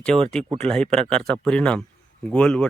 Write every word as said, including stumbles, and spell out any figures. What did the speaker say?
याच्यावरती कुठलाही प्रकारचा परिणाम गोल व.